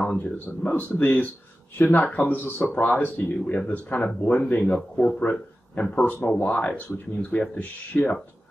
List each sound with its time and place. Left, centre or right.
0.2 s speech: left